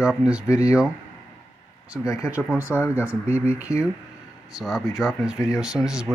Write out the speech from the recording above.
Dropping this video. So we got ketchup on the side, we got some BBQ. So I'll be dropping this video soon. This is what